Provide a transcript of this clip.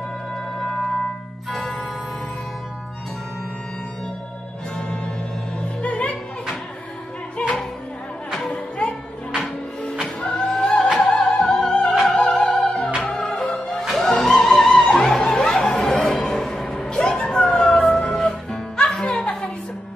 Axir a Xalizu.